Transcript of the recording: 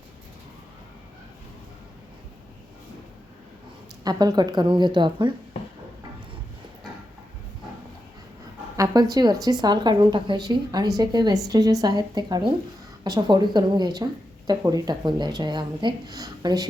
Apple cut करून घेतो आपण. ॲपलची वरची साल काढून टाकायची आणि जे काही वेस्टेजेस आहेत ते काढून अशा फोडी करून घ्यायच्या, त्या फोडी टाकून द्यायच्या यामध्ये. आणि.